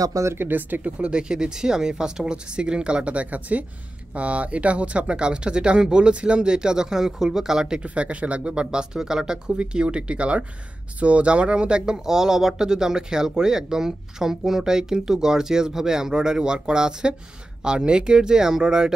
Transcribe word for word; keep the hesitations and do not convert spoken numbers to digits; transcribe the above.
আপনাদেরকে ড্রেসটা একটু খুলে দেখিয়ে দিচ্ছি। আমি first of all হচ্ছে সি গ্রিন কালারটা দেখাচ্ছি। এটা হচ্ছে আপনার কামিজটা, যেটা আমি বলেছিলাম যে এটা যখন আমি খুলবো কালারটা একটু ফ্যাকাশে লাগবে, বাট বাস্তবে কালারটা খুবই কিউট একটি কালার। সো জামাটার মধ্যে একদম অল ওভারটা যদি আমরা খেয়াল করি, একদম সম্পূর্ণটাই কিন্তু গর্জিয়াসভাবে এমব্রয়ডারি ওয়ার্ক করা আছে। আর নেকের যে এমব্রয়ডারিটা